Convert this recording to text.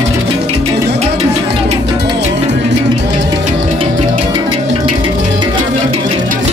Ọ̀jájá the second, Ọọ̀ni.